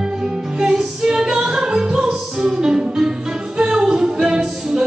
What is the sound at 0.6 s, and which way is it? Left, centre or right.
Music, centre.